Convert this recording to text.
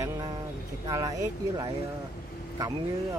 Xịt ALS với lại cộng với.